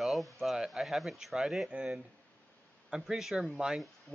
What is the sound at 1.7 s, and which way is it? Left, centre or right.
Speech, centre.